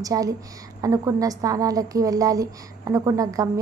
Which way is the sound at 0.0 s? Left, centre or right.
Centre.